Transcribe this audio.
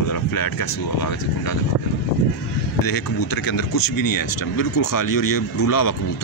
ज़रा फ्लैट कैसे हुआ, आगे से कुंडा दिखा। देखिए कबूतर के अंदर कुछ भी नहीं है इस टाइम, बिल्कुल खाली, और ये रुला हुआ कबूतर।